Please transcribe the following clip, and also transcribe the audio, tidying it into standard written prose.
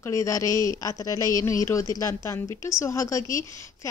ಮಕ್ಕಳಿದ್ದಾರೆ, ಆ ಥರ ಎಲ್ಲ ಏನೂ ಇರೋದಿಲ್ಲ ಅಂತ ಅಂದ್ಬಿಟ್ಟು. ಸೊ ಹಾಗಾಗಿ.